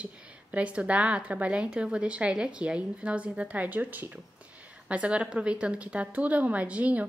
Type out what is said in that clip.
Pra estudar, trabalhar, então eu vou deixar ele aqui. Aí no finalzinho da tarde eu tiro. Mas agora, aproveitando que tá tudo arrumadinho,